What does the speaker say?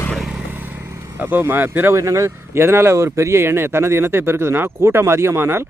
அப்போ பிற உயிரினங்கள் எதனால் ஒரு பெரிய எண்ணெய் தனது இனத்தை பெருக்குதுன்னா, கூட்டம் அதிகமானால்.